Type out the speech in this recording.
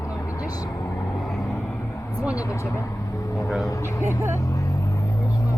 No widzisz? Dzwonię do ciebie. Okej. Już mam.